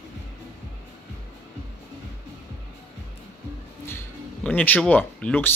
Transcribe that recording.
Ну ничего, люкс.